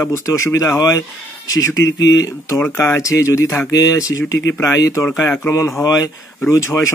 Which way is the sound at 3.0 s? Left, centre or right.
Left.